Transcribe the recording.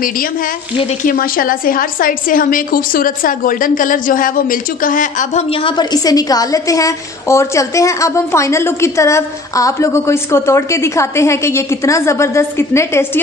Medium है। ये देखिए माशाल्लाह से हर साइड से हमें खूबसूरत सा गोल्डन कलर जो है वो मिल चुका है। अब हम यहाँ पर इसे निकाल लेते हैं और चलते हैं अब हम फाइनल लुक की तरफ। आप लोगों को इसको तोड़ के दिखाते हैं कि ये कितना ज़बरदस्त, कितने टेस्टी।